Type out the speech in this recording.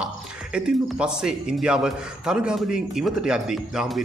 එතිනුත් පස්සේ ඉන්දියාව තරගාවලියෙන් ඉවතට යද්දී ගාම්භීර්.